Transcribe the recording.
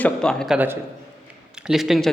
शकतो आहे कदाचित लिस्टिंगच्या.